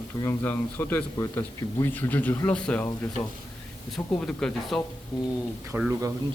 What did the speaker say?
동영상 서두에서 보였다시피 물이 줄줄줄 흘렀어요. 그래서 석고보드까지 썩고 결로가